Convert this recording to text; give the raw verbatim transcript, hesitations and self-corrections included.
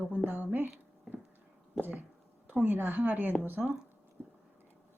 녹은 다음에 이제 통이나 항아리에 넣어서.